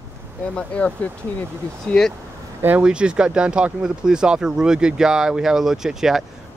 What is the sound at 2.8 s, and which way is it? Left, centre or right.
Speech, centre.